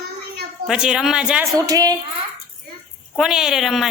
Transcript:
પછી રમવા જાસ ઉઠી? કોની હારે રમવા?